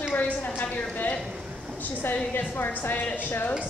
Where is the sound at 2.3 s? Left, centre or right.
Left.